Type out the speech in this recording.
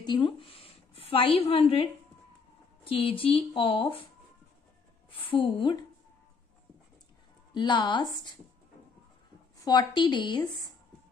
हूं 500 kg of food last 40 days.